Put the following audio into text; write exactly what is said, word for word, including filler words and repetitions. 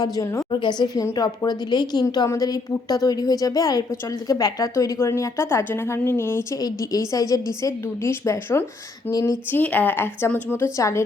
জন্য। গ্যাসের ফ্লেমটা অফ করে দিলেই কিন্তু আমাদের এই পুরটা তৈরি হয়ে যাবে। আর এরপর চলো দিকে ব্যাটার তৈরি করে নিই একটা। তার জন্য এখানে নিয়ে নিচ্ছি এই এই সাইজের ডিশের দু ডিশ বেসন নিয়ে নিচ্ছি, এক চামচ মতো চালের।